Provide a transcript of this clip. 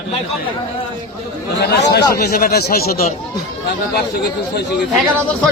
600 KG বেটা 600 ধর। 500 গেছে, 600 গেছে। 11,600।